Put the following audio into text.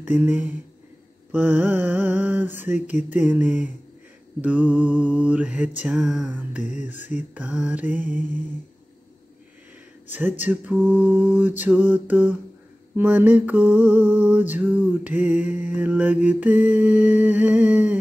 कितने पास कितने दूर है चांद सितारे। सच पूछो तो मन को झूठे लगते हैं।